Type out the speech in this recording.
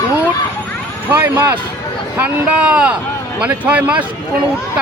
উট 6 মাস ঠান্ডা, মানে 6 মাস কোনো উট।